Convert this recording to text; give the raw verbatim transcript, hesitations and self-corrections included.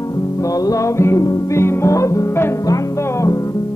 Solo vivimos pensando.